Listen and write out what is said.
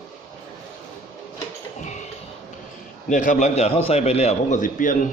เนี่ยครับ หลังจากเฮาใส่ไปแล้ว ผมก็สิเปลี่ยน